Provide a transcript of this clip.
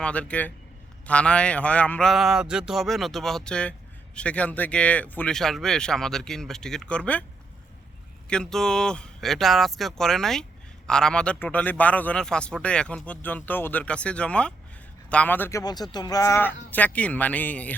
আমাদেরকে থানায় হয় আমরা যেতে হবে, নতুবা হচ্ছে সেখান থেকে পুলিশ আসবে, এসে আমাদেরকে ইনভেস্টিগেট করবে। কিন্তু এটা আর আজকে করে নাই। আর আমাদের টোটালি 12 জনের পাসপোর্টে এখন পর্যন্ত ওদের কাছে জমা। তো আমাদেরকে বলছে তোমরা চেক ইন, মানে।